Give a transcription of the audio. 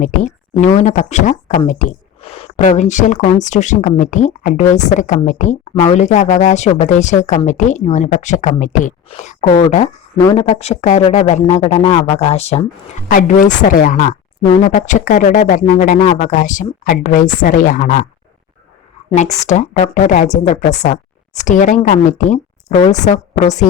ന്യൂനപക്ഷ committee. Provincial Constitution Committee, Advisory Committee, മൗലിക അവകാശ ഉപദേശക കമ്മിറ്റി, ന്യൂനപക്ഷ കമ്മിറ്റി. കോഡ് ന്യൂനപക്ഷക്കാരുടെ ഭരണഘടനാ അവകാശം അഡ്വൈസറിയാണ്. ന്യൂനപക്ഷക്കാരുടെ ഭരണഘടനാ അവകാശം അഡ്വൈസറിയാണ്. Next, Doctor Rajendra Prasad. Steering Committee, Rules of Procedure.